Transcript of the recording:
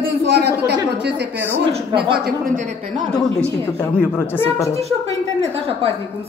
Dânsul are atâtea procese pe rol, ne face plângere penală. De unde știi tu că am eu procese pe rol? Am citit și eu pe internet, așa paznic cum.